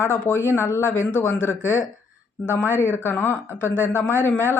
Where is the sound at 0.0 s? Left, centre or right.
Left.